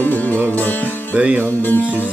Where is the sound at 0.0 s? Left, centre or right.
Left.